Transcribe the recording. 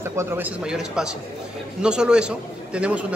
Hasta 4 veces mayor espacio. No solo eso, tenemos una